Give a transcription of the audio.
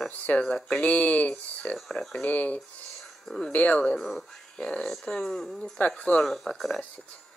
Все заклеить, все проклеить. Ну, белый, ну, это не так сложно покрасить.